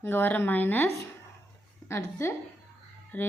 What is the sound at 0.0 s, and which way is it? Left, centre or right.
Speech, left.